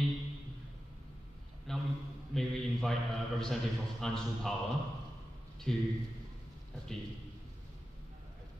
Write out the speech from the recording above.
Now may we invite a representative of Ansu Power to have the